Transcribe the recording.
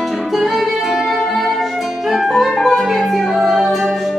Czy ty wiesz, że twój chłopiec już